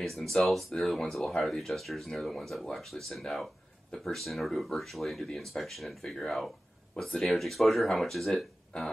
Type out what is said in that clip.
Themselves, they're the ones that will hire the adjusters, and they're the ones that will actually send out the person or do it virtually and do the inspection and figure out what's the damage exposure, how much is it.